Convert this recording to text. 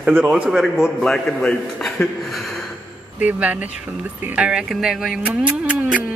And they're also wearing both black and white. They vanished from the scene. I reckon they're going.